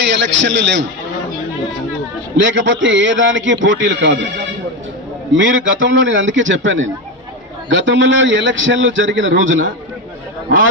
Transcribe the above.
ఎలక్షన్లు లేవు, లేకపోతే ఏ దానికి పోటీలు కాదు. మీరు గతంలో, నేను అందుకే చెప్పాను, నేను గతంలో ఎలక్షన్లు జరిగిన రోజున ఆ